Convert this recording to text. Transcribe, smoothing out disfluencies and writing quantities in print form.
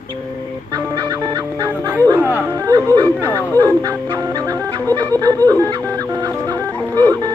No.